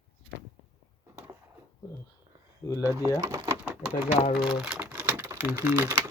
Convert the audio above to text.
এগুলা দিয়া এটা গাঢ় 3 পিস।